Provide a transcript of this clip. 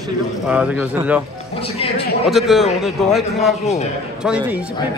아, 저기 실력. 어쨌든 오늘 또 화이팅하고 전 이제 21.